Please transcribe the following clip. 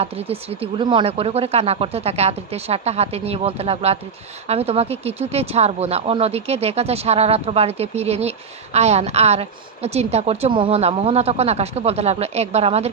আদৃতের স্মৃতিগুলি মনে করে করে কান্না করতে থাকে। আদৃতের শার্টটা হাতে নিয়ে বলতে লাগলো, আদৃত, আমি তোমাকে কিছুতে ছাড়বো না। অন্যদিকে দেখা যায় সারা রাত্র বাড়িতে ফিরে নি আয়ান, আর চিন্তা করছে মোহনা। মোহনা তখন আকাশকে বলতে লাগলো, একবার আমাদের।